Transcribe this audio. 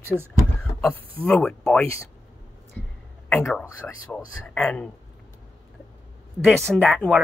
Of fluid, boys and girls, I suppose, and this and that and whatever.